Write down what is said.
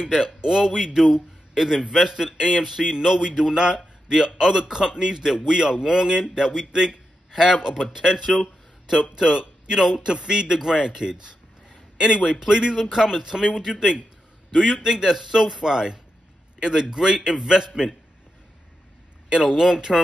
That all we do is invest in AMC. No, we do not. There are other companies that we are long in that we think have a potential to feed the grandkids. Anyway, please leave some comments. Tell me what you think. Do you think that SoFi is a great investment in a long-term?